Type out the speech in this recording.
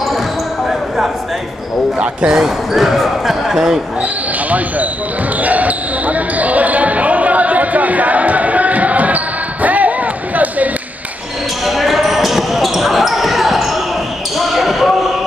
You gotta stay. Oh, I can't. I can't, man. I like that.